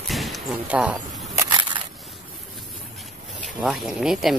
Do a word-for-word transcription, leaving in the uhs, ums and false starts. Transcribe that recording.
Mantap. Wah, yang ini tembak.